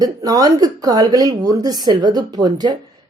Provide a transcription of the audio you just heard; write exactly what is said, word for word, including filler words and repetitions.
நான்கு கால்களில் ஊர்ந்து செல்வது போன்ற.